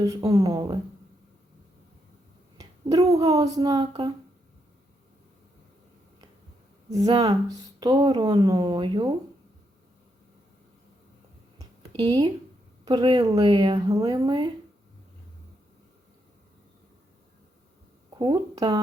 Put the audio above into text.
З умови. Друга ознака. За стороною і прилеглими кутами.